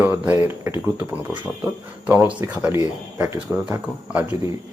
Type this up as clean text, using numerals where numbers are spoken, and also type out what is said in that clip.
অধ্যায়ের একটি গুরুত্বপূর্ণ প্রশ্ন উত্তর। তোমরা অবশ্যই খাতা নিয়ে প্র্যাকটিস করতে থাকো। আর যদি